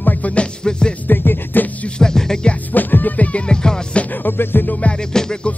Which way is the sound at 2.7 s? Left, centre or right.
Left.